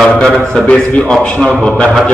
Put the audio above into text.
डालकर स्पेस भी ऑप्शनल होता है, हर।